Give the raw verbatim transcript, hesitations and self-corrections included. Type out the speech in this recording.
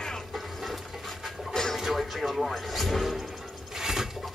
Enemy U A V online.